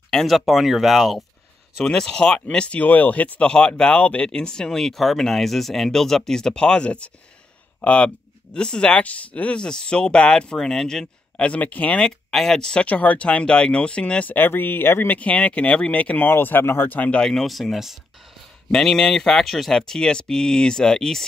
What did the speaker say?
ends up on your valve. So when this hot, misty oil hits the hot valve, it instantly carbonizes and builds up these deposits. This is so bad for an engine. As a mechanic, I had such a hard time diagnosing this. Every mechanic and every make and model is having a hard time diagnosing this. Many manufacturers have TSBs,